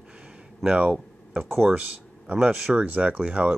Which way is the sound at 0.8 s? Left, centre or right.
Right.